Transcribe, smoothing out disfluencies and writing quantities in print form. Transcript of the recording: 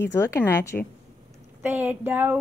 He's looking at you. Fed dog.